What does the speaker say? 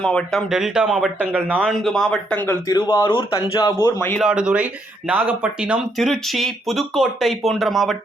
மாவட்டம், டெல்டா மாவட்டங்கள் 4 மாவட்டங்கள் திருவாரூர், தஞ்சாவூர், மயிலாடுதுறை, நாகப்பட்டினம், திருச்சி, புதுக்கோட்டை போன்ற மாவட்ட.